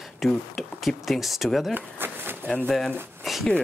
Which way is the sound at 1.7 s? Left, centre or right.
Right.